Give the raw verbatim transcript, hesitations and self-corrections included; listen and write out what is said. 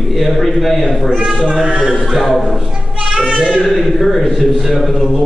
Every man for his son, for his daughters. But David encouraged himself in the Lord.